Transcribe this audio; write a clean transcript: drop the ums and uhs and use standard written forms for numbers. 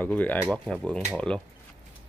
Quý vị iBox nhà vườn ủng hộ luôn.